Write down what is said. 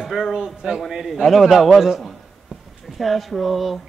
Barrel to 180. I know what that wasn't. Cash roll.